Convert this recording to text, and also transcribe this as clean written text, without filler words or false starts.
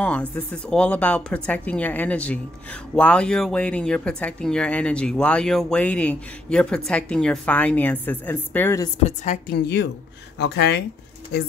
Wands. This is all about protecting your energy. While you're waiting, you're protecting your energy. While you're waiting, you're protecting your finances. And Spirit is protecting you, okay?